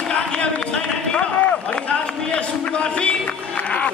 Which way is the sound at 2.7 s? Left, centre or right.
Left.